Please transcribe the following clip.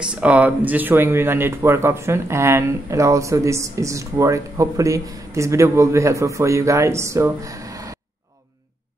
Just showing you the network option, and also this is work. Hopefully this video will be helpful for you guys. So.